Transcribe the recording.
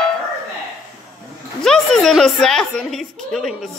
Justin's an assassin. He's killing the.